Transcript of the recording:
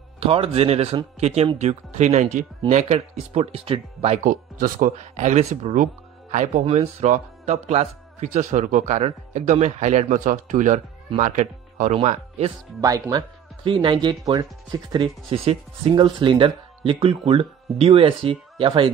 Third generation KTM Duke 390 naked sport street bike हो, जसको aggressive look, high performance र top class फिचर्सहरूको कारण एकदमै हाइलाइटमा छ टु व्हिलर मार्केटहरूमा। यस बाइकमा 398.63 cc single cylinder liquid cooled DOHC FI।